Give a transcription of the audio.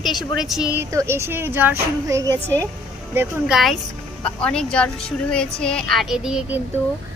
এসে পড়েছি, তো এসে জ্বর শুরু হয়ে গেছে। দেখুন গাইস, অনেক জ্বর শুরু হয়েছে। আর এদিকে কিন্তু